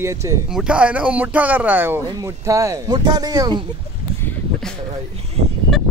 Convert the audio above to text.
मुट्ठा है ना, वो मुट्ठा कर रहा है वो। नहीं, मुट्ठा है। मुट्ठा नहीं है भाई।